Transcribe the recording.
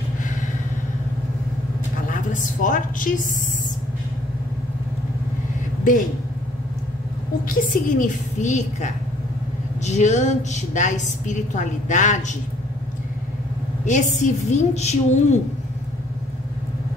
Palavras fortes. Bem, o que significa, diante da espiritualidade, esse 21?